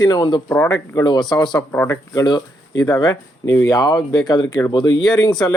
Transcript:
ಒಂದು ಪ್ರಾಡಕ್ಟ್ಗಳು, ಹೊಸ ಹೊಸ ಪ್ರಾಡಕ್ಟ್ಗಳು ಇದ್ದಾವೆ. ನೀವು ಯಾವ್ದು ಬೇಕಾದರೂ ಕೇಳ್ಬೋದು. ಇಯರಿಂಗ್ಸಲ್ಲೇ.